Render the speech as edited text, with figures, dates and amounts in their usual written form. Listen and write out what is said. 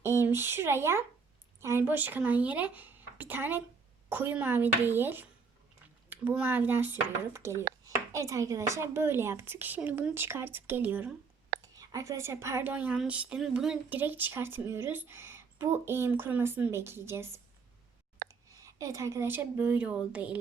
Şuraya, yani boş kalan yere bir tane koyu mavi değil. Bu maviden sürüyorum. Geliyor. Evet arkadaşlar, böyle yaptık. Şimdi bunu çıkartıp geliyorum. Arkadaşlar pardon, yanlış dedim. Bunu direkt çıkartmıyoruz. Bu kurumasını bekleyeceğiz. Evet arkadaşlar, böyle oldu.